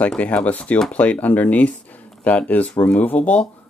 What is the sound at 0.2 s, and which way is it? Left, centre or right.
Speech, left.